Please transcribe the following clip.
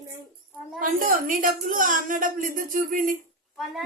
పండు, నీ డబ్బులు అన్న డబ్బులు ఇద్దరు చూపిండి.